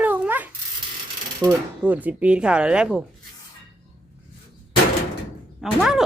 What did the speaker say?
ลูกมา พู้น พู้น สิปีนเข้าแล้วได้พู้น ออกมาลูก